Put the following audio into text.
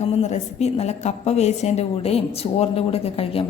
പോകുന്ന റെസിപ്പി നല്ല കപ്പ വേവിച്ചതിന്റെ കൂടെയും ചോറിന്റെ കൂടെയൊക്കെ കഴിക്കാൻ.